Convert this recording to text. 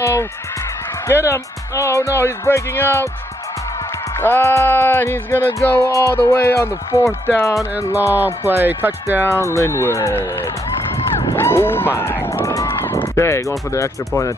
Get him. Oh no, he's breaking out. And he's gonna go all the way on the fourth down and long play. Touchdown, Lynwood. Oh my. Okay, going for the extra point.